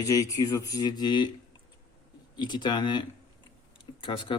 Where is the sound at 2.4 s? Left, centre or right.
Centre.